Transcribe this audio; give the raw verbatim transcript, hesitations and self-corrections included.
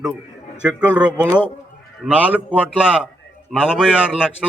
చెక్కుల రూపంలో నాలుగు కోట్ల నలభై ఆరు లక్షల.